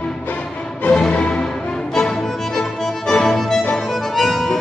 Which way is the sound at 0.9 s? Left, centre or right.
Left.